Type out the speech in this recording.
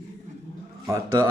Hatta.